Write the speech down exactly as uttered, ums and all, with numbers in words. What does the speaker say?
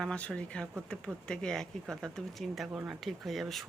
আমার শরীর খারাপ করতে প্রত্যেকে একই কথা, তুমি চিন্তা করো না, ঠিক হয়ে যাবে।